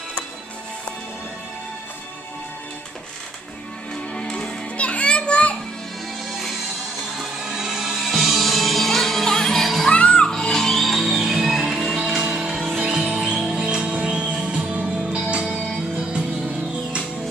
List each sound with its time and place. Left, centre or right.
4.1 s music: centre
7.2 s music: centre
9.8 s music: left
10.3 s music: centre; by 17.0 s right